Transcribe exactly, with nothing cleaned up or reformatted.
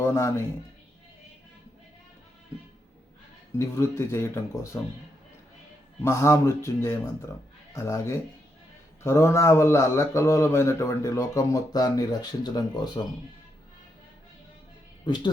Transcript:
కరోనాని నివృత్తి చేయటం కోసం మహామృత్యుంజయ మంత్రం. అలాగే కరోనా వల్ల అల్లకల్లోలమైనటువంటి లోకం మొత్తాన్ని రక్షించడం కోసం విష్ణు.